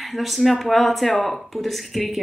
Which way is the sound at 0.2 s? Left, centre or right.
Centre.